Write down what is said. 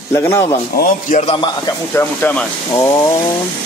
Lah kenapa, Bang? Oh, biar tampak agak muda-muda, Mas. Oh.